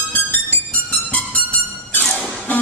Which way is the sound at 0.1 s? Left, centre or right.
Left.